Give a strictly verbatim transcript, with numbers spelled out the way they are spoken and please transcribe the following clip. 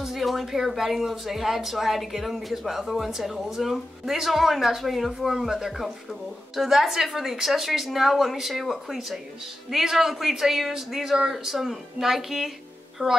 Was the only pair of batting gloves they had, so I had to get them because my other ones had holes in them. These don't only match my uniform, but they're comfortable. So that's it for the accessories. Now let me show you what cleats I use. These are the cleats I use. These are some Nike Huarache.